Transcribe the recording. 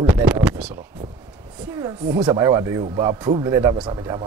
Na ɛda me so no. Serious. Wohu sɛ mayɛ wadɔyɛ o, but problem na ɛda me so a mede ama.